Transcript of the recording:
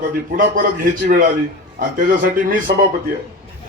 ती पुन्हा परत घ्यायची वेळ आली आणि त्याच्यासाठी मी सभापती आहे.